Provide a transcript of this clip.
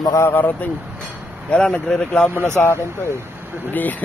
Makakarating. Kaya lang, nagrereklamo na sa akin to eh. Hindi.